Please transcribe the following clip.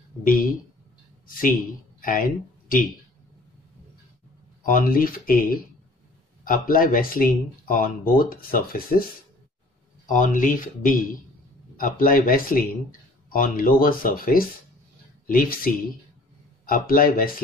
B, C and D. On leaf A, apply Vaseline on both surfaces. On leaf B, apply Vaseline on lower surface. Leaf C, apply Vaseline.